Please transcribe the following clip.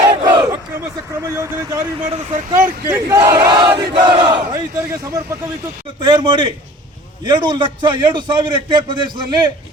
ಅಕ್ರಮ ಸಕ್ರಮ ಯೋಜನೆ ಜಾರಿ ಮಾಡದ ಸರ್ಕಾರಕ್ಕೆ, ರೈತರಿಗೆ ಸಮರ್ಪಕ ವಿದ್ಯುತ್ ತಯಾರು ಮಾಡಿ 2,02,000 ಹೆಕ್ಟೇರ್ ಪ್ರದೇಶದಲ್ಲಿ.